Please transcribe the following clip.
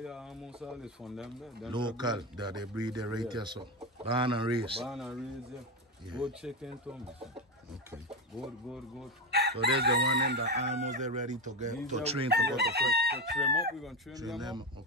Yeah, almost all is from them there. Them Local, that they breed there right here, so. Born and raised. Born and raised, yeah. Yeah. Good chicken too. Okay. Good, good, good. So there's the one them that almost they're ready to get to train to go to To trim up, we're gonna trim them up.